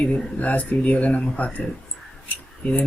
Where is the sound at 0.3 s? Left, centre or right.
Left.